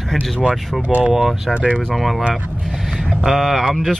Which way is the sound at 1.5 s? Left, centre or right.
Right.